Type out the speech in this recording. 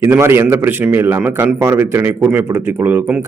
இந்த மாதிரி எந்த பிரச்சனையுமே இல்லாமல் கண் பார்வை திறனை கூர்மைப்படுத்திக் கொள்வதற்கும்.